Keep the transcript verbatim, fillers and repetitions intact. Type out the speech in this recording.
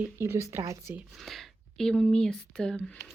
Ілюстрації. І вміст.